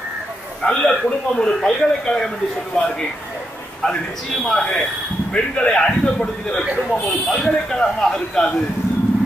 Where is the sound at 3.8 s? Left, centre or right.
Centre.